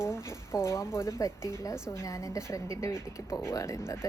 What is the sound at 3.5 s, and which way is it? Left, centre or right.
Speech, left.